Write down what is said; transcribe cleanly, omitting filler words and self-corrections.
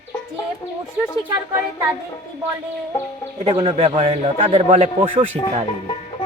যে পশু শিকার করে তাদের কি বলে? এটা কোনো ব্যাপার হলো? তাদের বলে পশু শিকারী।